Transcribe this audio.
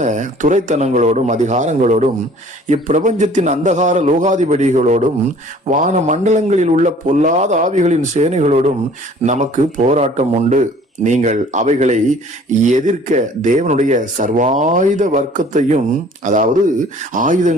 துரைத்தனங்களோடும் அதிகாரங்களோடும் இப்பிரபஞ்சத்தின் அந்தகார லோகாதிபதிகளோடும் வான மண்டலங்களில் உள்ள பொல்லாத ஆவிகளின் சேனைகளோடும் நமக்கு போராட்டம் உண்டு. நீங்கள் அவைகளை எதிர்க்க தேவனுடைய சர்வாயுத வர்க்கத்தையும், அதாவது ஆயுதங்கள்.